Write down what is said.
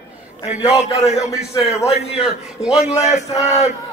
And y'all gotta help me say it right here one last time.